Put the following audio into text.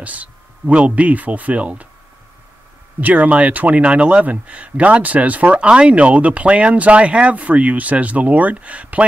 Will be fulfilled. Jeremiah 29:11, God says, "For I know the plans I have for you, says the Lord,